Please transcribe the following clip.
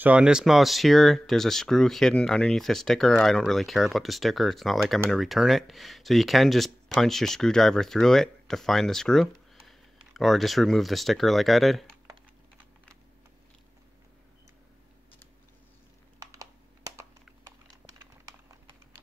So on this mouse here, there's a screw hidden underneath the sticker. I don't really care about the sticker. It's not like I'm going to return it. So you can just punch your screwdriver through it to find the screw, or just remove the sticker like I did.